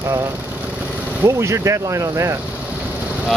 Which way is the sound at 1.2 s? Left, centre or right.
Right.